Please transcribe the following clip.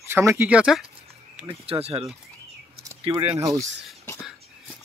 সামনে কি কি আছে? অনেক কিছু আছে আরো। Tibetan house.